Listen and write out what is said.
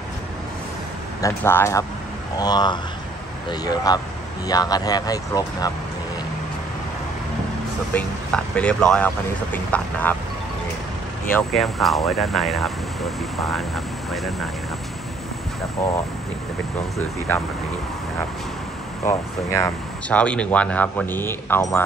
ด้านซ้ายครับอ๋อ เหลือเยอะครับ มียางกระแทกให้ครบนะครับนี่ สปริงตัดไปเรียบร้อยครับคันนี้สปริงตัดนะครับนี่มีเอาแก้มขาวไว้ด้านในนะครับตัวสีฟ้านะครับไว้ด้านในนะครับ แล้วก็นี่จะเป็นตัวหนังสือสีดำแบบนี้นะครับ ก็สวยงามเช้าอีกหนึ่งวันนะครับ วันนี้เอามา